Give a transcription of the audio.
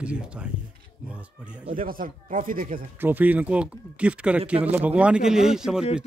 देवता है ये, बहुत बढ़िया। और देखो सर ट्रॉफी देखिए सर, ट्रॉफी इनको गिफ्ट कर रखी है, मतलब भगवान के लिए ही समर्पित।